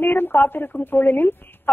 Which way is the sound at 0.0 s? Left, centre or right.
Left.